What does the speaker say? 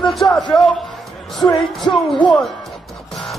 The judge, yo. 3, 2, 1.